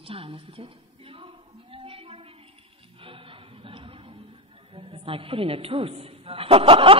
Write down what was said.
Time, isn't it? It's like putting a tooth.